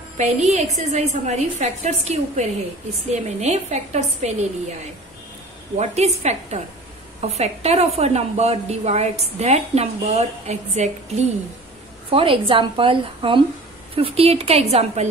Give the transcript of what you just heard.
पहली एक्सरसाइज हमारी फैक्टर्स के ऊपर है, इसलिए मैंने फैक्टर्स पहले लिया है। What is factor? A factor of a number divides that number exactly. For example, हम 58 का एग्जाम्पल।